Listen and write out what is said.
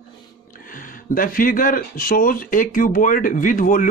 The figure shows a cuboid with volume.